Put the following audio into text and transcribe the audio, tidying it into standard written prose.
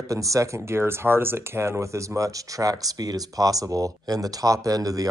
In second gear as hard as it can with as much track speed as possible in the top end of the